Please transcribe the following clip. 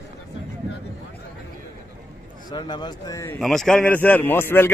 Sir नमस्ते। नमस्कार मेरे sir, most welcome.